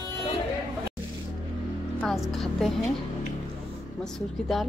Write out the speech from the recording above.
आज खाते हैं मसूर की दाल।